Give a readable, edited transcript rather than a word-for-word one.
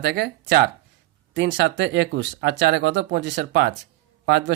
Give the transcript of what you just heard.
থেকে 4, 3 7 21, আর 4-এ কত? 25-এর 5, 5।